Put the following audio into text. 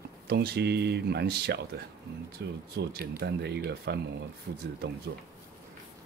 东西蛮小的，我们就做简单的一个翻模复制的动作。